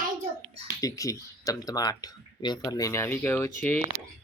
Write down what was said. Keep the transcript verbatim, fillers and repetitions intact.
તીખી તમતમાટ વેફર લઈને આવી ગયો છે.